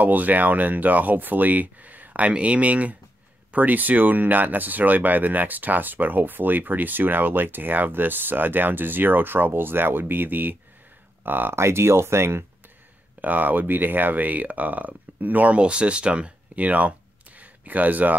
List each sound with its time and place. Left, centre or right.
0.0 s speech: right
11.5 s speech: right
13.2 s speech: right
17.4 s a sound: right